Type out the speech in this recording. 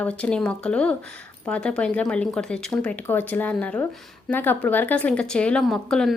వచ్చిన ఈ మొక్కలు పోతే పోయిందిలే మళ్ళీ ఇంకోటి తెచ్చుకుని పెట్టుకోవచ్చులే అన్నారు. నాకు అప్పటి వరకు అసలు ఇంకా చేలో మొక్కలు.